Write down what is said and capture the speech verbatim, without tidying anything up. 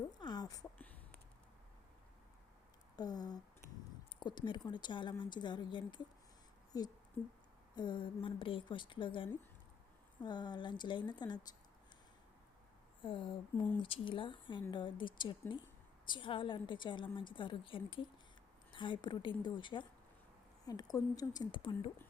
Half. కొత్తిమీర కూడా చాలా మంచిది ఆరోగ్యానికి. మన బ్రేక్ఫాస్ట్లో కానీ లంచ్లో అయినా తినచ్చు. మూంగ్ చీల అండ్ the chutney చాలా అంటే చాలా మంచిది ఆరోగ్యానికి. High protein dosa and కొంచెం చింతపండు.